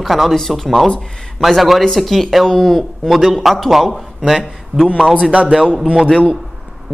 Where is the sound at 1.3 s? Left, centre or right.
Centre.